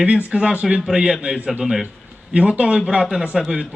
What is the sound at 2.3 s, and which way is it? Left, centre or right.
A man's voice, right.